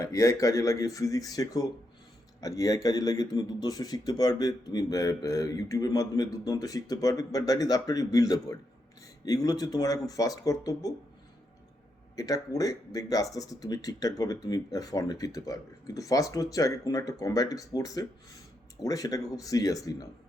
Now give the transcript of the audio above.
AI কাজে লাগিয়ে physics শেখো। আজ এআই কাজে লাগিয়ে তুমি দুর্ধর্ষ শিখতে পারবে, তুমি ইউটিউবের মাধ্যমে দুর্দান্ত শিখতে পারবে, but that is after you build the body. এইগুলো হচ্ছে তোমার এখন ফার্স্ট কর্তব্য। এটা করে দেখবে আস্তে আস্তে তুমি ঠিকঠাকভাবে তুমি ফর্মে ফিরতে পারবে। কিন্তু ফার্স্ট হচ্ছে আগে কোনো একটা কম্ব্যাটিভ স্পোর্টসে করে সেটাকে খুব সিরিয়াসলি নাও।